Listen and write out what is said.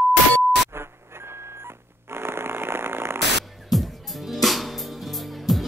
(no speech)